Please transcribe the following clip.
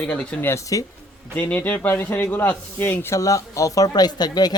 Collection নিয়ে আসছি, যে নেটের পাড়ি শাড়িগুলো আজকে ইনশাল্লাহ অফার প্রাইস থাকবে। এখানে।